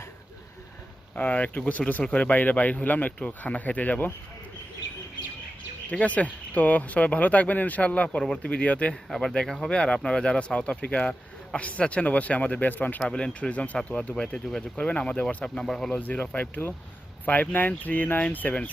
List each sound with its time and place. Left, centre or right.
1.1 s speech: left
5.9 s speech: left
9.0 s speech: centre
9.3 s speech: centre
13.1 s speech: centre
15.4 s speech: centre
15.9 s speech: left